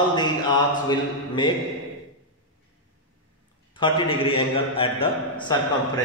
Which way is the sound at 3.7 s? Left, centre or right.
Centre.